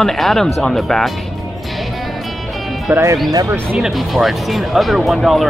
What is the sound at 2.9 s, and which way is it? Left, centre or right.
Speech, right.